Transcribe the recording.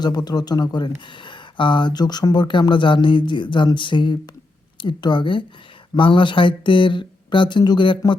চর্যাপদ রচনা করেন। যুগ সম্পর্কে আমরা জানছি একটু আগে। বাংলা সাহিত্যের প্রাচীন যুগের একমাত্র।